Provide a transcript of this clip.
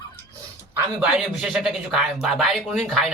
আমি বাইরে বিশেষ একটা কিছু খাই, বাইরে কোনোদিন খাই না।